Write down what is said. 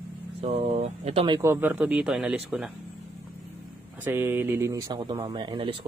So, ito may cover to dito, inalis ko na. Kasi lilinisan ko to mamaya. Inalis ko.